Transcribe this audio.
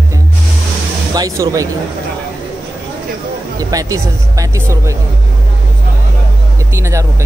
2200 रुपये की है। ये 3500 रुपये की है। ये 3000 रुपये।